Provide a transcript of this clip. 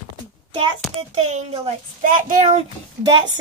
That's the thing that lets that down. That's